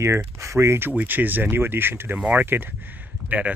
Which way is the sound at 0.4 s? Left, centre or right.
Right.